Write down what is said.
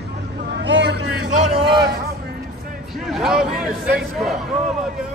4 threes on us. How we the Saints cry.